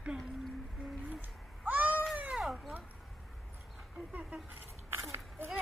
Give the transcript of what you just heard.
Oh!